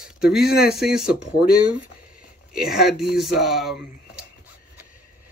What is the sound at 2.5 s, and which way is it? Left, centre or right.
Speech, centre.